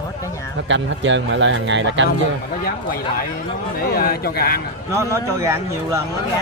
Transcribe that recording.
Nó canh hết trơn mà lại hàng ngày là canh chứ. Mà có dám quay lại nó để cho gà ăn à? Nó cho gà ăn nhiều lần.